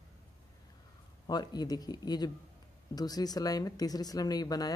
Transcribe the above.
और ये देखिए, ये जो दूसरी सिलाई में, तीसरी सिलाई में ये बनाया।